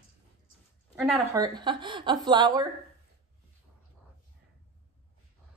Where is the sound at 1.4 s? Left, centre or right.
Centre.